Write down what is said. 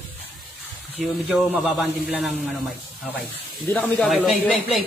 Kasi medyo mababa ang timpla ng ano, mic. Okay. Hindi na kami gagalaw. Okay, play, play, play.